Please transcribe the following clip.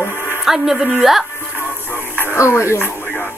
I never knew that. Oh wait, yeah.